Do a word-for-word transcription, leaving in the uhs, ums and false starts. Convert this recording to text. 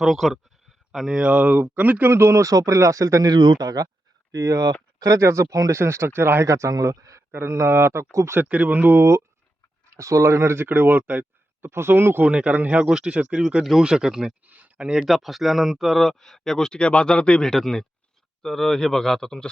खरोखर. आणि अ, कमीत कमी दोन वर्ष वापरलेलं असेल त्यांनी रिव्ह्यू टाका की अ, खरंच याचं फाउंडेशन स्ट्रक्चर आहे का चांगलं. कारण अ, आता खूप शेतकरी बंधू सोलार एनर्जीकडे वळत आहेत, तर फसवणूक होऊ नये, कारण ह्या गोष्टी शेतकरी विकत घेऊ शकत नाही आणि एकदा फसल्यानंतर या गोष्टी काही बाजारातही भेटत नाहीत. तर हे बघा आता तुमच्या.